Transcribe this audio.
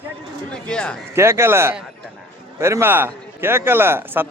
கேட்கல பெரியமா, கேட்கல.